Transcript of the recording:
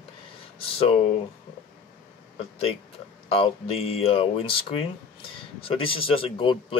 So I take out the windscreen. So this is just a gold